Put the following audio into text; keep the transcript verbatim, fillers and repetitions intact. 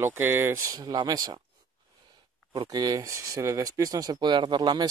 Lo que es la mesa, porque si se le despistan se puede arder la mesa.